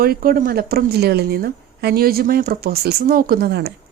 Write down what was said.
കോഴിക്കോട്, മലപ്പുറം ജില്ലകളിൽ നിന്നും അനുയോജ്യമായ പ്രപ്പോസൽസ് നോക്കുന്നതാണ്.